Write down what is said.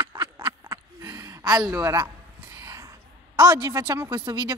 Allora, oggi facciamo questo video.